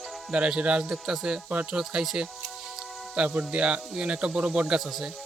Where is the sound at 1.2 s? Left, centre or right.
Right.